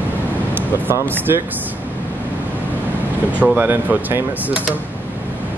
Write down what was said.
The thumbsticks control that infotainment system.